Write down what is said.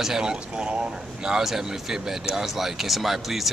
Was going on? Or? No, I was having a fit bad day. I was like, can somebody please